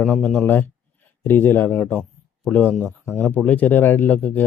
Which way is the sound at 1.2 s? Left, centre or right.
Left.